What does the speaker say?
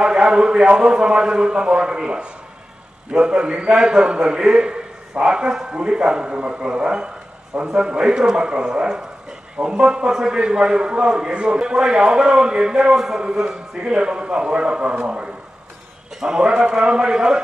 ಯಾರು ವಿರುದ್ಧ, ಯಾವುದೋ ಸಮಾಜದ ವಿರುದ್ಧ ನಮ್ಮ ಹೋರಾಟ ಇರಲಿಲ್ಲ. ಇವತ್ತು ಲಿಂಗಾಯತ ಧರ್ಮದಲ್ಲಿ ಸಾಕಷ್ಟು ಕೂಲಿ ಕಾರ್ಮಿಕರ ಮಕ್ಕಳದ, ಸಣ್ಣ ಸಣ್ಣ ರೈತರ ಮಕ್ಕಳದ, 90% ಮಾಡಿದ್ರು ಕೂಡ ಅವ್ರಿಗೆ ಎಲ್ಲೋ ಕೂಡ ಯಾವ್ದಾರ ಒಂದು ಎಲ್ಲಾರ ಒಂದು ರಿಸರ್ವೇಷನ್ ಸಿಗಲಿ ಅನ್ನೋದಕ್ಕೆ ನಾವು ಹೋರಾಟ ಪ್ರಾರಂಭ ಮಾಡಿದ್ವಿ. ನಮ್ಮ ಹೋರಾಟ ಪ್ರಾರಂಭ ಆಗಿದ್ದಾದ್ರೆ.